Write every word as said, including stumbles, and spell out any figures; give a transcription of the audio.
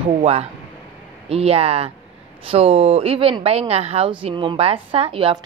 Poor. Yeah. So even buying a house in Mombasa, you have to.